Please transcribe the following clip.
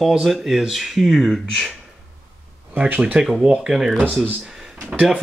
Closet is huge. I'll actually take a walk in here. This is definitely